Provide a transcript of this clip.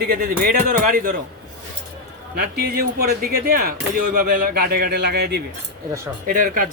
দিকে দিয়ে দিবে। এটা ধরো, গাড়ি ধরো, নাটটি যে উপরের দিকে দেয়া, ওই যে ওইভাবে গাটে গাটে লাগাই দিবে। এটা সহ। এটার কাজ।